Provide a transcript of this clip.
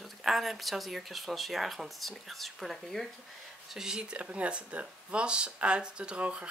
Wat ik aan heb, hetzelfde jurkje als van onze verjaardag, want het is echt een super lekker jurkje. Zoals je ziet heb ik net de was uit de droger.